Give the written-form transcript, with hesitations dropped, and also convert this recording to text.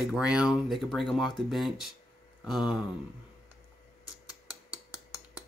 Graham, they could bring him off the bench.